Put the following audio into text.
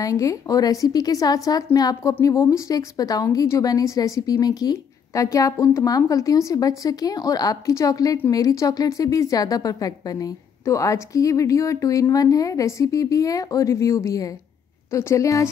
बनाएंगे और रेसिपी के साथ साथ मैं आपको अपनी वो मिस्टेक्स बताऊंगी जो मैंने इस रेसिपी में की, ताकि आप उन तमाम गलतियों से बच सकें और आपकी चॉकलेट मेरी चॉकलेट से भी ज़्यादा परफेक्ट बने। तो आज की ये video 2 in 1 है, रेसिपी भी है और रिव्यू भी है। तो चलें आज।